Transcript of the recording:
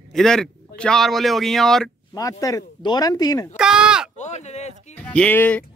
इधर 4 बॉलें हो गई हैं और मात्र 2 रन 3 का ये।